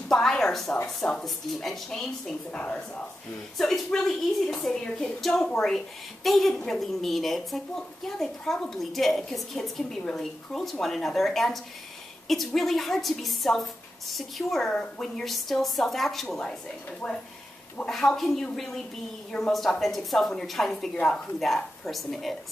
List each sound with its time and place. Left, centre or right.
0.1 s a sound: centre
0.8 s a woman's voice: centre
17.0 s speech: centre
17.8 s a woman's voice: centre